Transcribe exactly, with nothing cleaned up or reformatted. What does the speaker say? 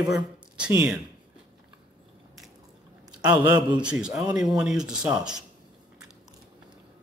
ten. I love blue cheese. I don't even want to use the sauce.